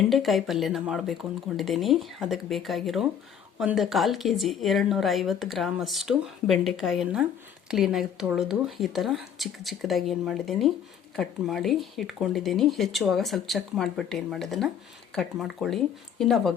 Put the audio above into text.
ಬೆಂಡೆಕಾಯಿ ಪಲ್ಯನ ಮಾಡಬೇಕು ಅಂದ್ಕೊಂಡಿದ್ದೀನಿ. ಅದಕ್ಕೆ ಬೇಕಾಗಿರೋ ಒಂದು 1/4 kg 250 ಗ್ರಾಮಷ್ಟು ಬೆಂಡೆಕಾಯಿಯನ್ನು ಕ್ಲೀನಾಗಿ ತೊಳೆದು ಈ ಥರ ಚಿಕ್ಕ ಚಿಕ್ಕದಾಗಿ ಏನು ಮಾಡಿದ್ದೀನಿ, ಕಟ್ ಮಾಡಿ ಇಟ್ಕೊಂಡಿದ್ದೀನಿ. ಹೆಚ್ಚುವಾಗ ಸ್ವಲ್ಪ ಚೆಕ್ ಮಾಡಿಬಿಟ್ಟು ಏನು ಮಾಡೋದನ್ನು ಕಟ್ ಮಾಡ್ಕೊಳ್ಳಿ. ಇನ್ನು.